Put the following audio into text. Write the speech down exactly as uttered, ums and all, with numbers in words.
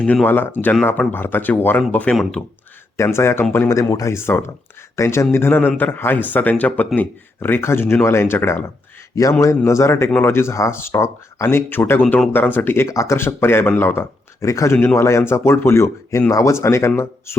झुनझुनवाला, ज्यांना आपण भारताचे वॉरन बफे म्हणतो, त्यांचा या कंपनीमध्ये मोठा हिस्सा होता. त्यांच्या निधनानंतर हा हिस्सा त्यांच्या पत्नी रेखा झुनझुनवाला यांच्याकडे आला. यामुळे नजारा टेक्नॉलॉजीज हा स्टॉक अनेक छोट्या गुंतवणूकदारांसाठी एक आकर्षक पर्याय बनला होता. रेखा झुनझुनवाला यांचा पोर्टफोलिओ हे नावच अनेकांना.